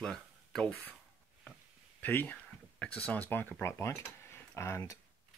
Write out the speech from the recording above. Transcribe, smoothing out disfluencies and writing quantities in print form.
Golf P exercise bike, upright bike, and